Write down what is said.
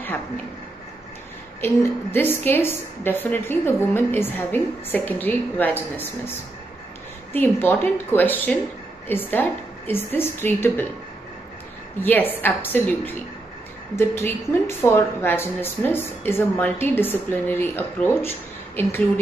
Happening. In this case, definitely the woman is having secondary vaginismus. The important question is that, is this treatable? Yes, absolutely. The treatment for vaginismus is a multidisciplinary approach, including